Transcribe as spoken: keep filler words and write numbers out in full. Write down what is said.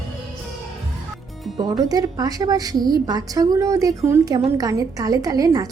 বড়দের পাশাপাশি বাচ্চাগুলোও দেখুন কেমন গানের তালে তালে নাচ।